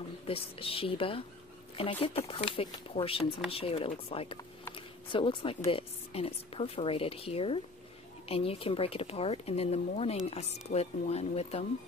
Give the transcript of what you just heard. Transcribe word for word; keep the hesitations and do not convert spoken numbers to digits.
This Sheba, and I get the perfect portions. I'm gonna show you what it looks like. So it looks like this, and it's perforated here, and you can break it apart. And then the morning I split one with them.